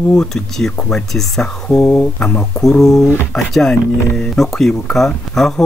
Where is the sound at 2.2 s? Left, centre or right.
Centre.